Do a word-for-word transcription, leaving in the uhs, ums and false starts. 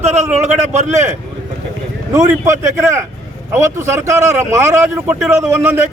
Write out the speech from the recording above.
ಒಳಗಡೆ ಬರಲಿ. ನೂರ ಇಪ್ಪತ್ತು ಎಕರೆ ಅವತ್ತು ಸರ್ಕಾರ ರ- ಮಹಾರಾಜರು ಕೊಟ್ಟಿರೋದು ಒಂದೊಂದು.